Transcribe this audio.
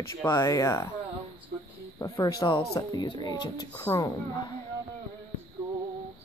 But first I'll set the user agent to Chrome.